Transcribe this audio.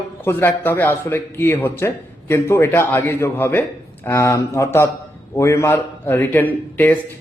খোঁজ রাখতে হবে আসলে কি হচ্ছে, কিন্তু এটা আগে যোগ হবে, অর্থাৎ OMR written test.